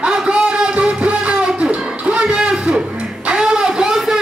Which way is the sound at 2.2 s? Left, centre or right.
Centre.